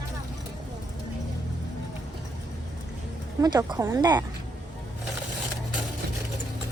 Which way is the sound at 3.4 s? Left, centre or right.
Centre.